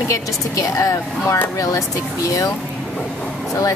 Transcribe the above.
Just to get a more realistic view. So let's